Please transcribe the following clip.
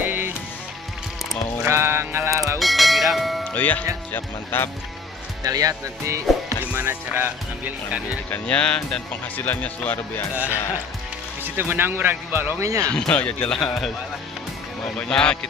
Mau Urang ngala lauk ka girang. Oh iya, Ya. Siap, mantap. Kita lihat nanti gimana cara ngambil ikannya. Ikannya dan penghasilannya luar biasa. Di situ menang orang di balongnya. Ya jelas. Pokoknya.